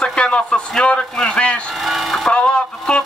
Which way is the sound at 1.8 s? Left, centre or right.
Centre.